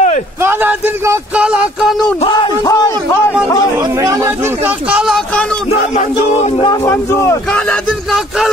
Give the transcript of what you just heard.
काले दिन का काला कानून, काले दिन का काला कानून मंजूर, मंजूर। काले दिन का काला।